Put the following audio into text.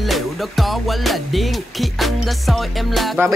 Liệu đó có quá là điên khi anh đã soi em là. Và